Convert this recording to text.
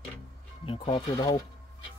You gonna crawl through the hole?